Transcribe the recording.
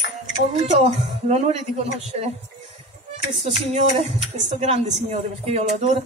Ho avuto l'onore di conoscere questo signore, questo grande signore, perché io lo adoro.